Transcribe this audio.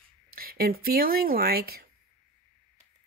And feeling like